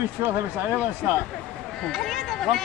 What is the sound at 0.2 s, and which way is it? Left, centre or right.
Speech, right.